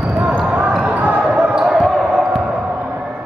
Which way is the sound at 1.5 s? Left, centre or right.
Centre.